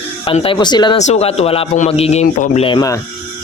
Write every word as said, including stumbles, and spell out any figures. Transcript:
Pantay po sila ng sukat, wala pong magiging problema.